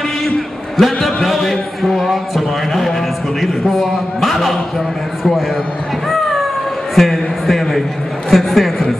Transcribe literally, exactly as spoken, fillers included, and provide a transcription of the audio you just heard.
Let them know it. Score. Tomorrow night at Esquelitas. Score. Mama. Ladies and gentlemen, score him. Ten, Stanley. Ten, stand to the